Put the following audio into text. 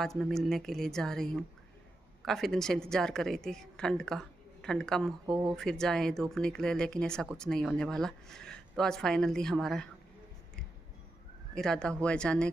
आज मैं मिलने के लिए जा रही हूँ। काफ़ी दिन से इंतज़ार कर रही थी ठंड का, ठंड कम हो फिर जाएं, धूप निकले, लेकिन ऐसा कुछ नहीं होने वाला। तो आज फाइनली हमारा इरादा हुआ है जाने।